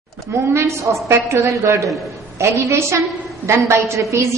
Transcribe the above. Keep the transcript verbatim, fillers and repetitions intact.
Movements of pectoral girdle. Elevation done by trapezius.